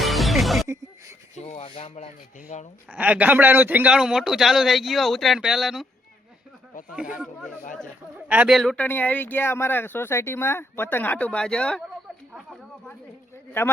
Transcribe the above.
જો આ ગામડાનું ધીંગાણું. આ ગામડાનું ધીંગાણું મોટું ચાલુ થઈ ગયું ઉત્તરાયણ પહેલાનું. પતંગ હાટું બે બાજે. આ બે લૂંટણી આવી ગયા અમારા સોસાયટીમાં પતંગ હાટું બાજો.